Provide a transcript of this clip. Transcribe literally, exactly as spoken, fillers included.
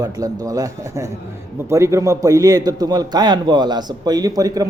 वाटलं ना तुम्हाला? मग परिक्रमा पहिली आहे तर तुम्हाला काय अनुभव आला असं पहिली परिक्रमा?